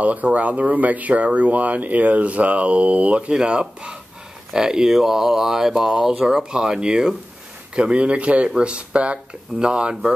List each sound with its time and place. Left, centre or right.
0.0 s speech: right